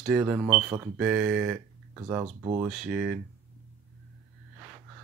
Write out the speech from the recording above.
Still in the motherfucking bed, because I was bullshitting.